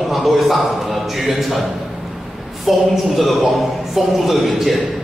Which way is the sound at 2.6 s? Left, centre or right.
Centre.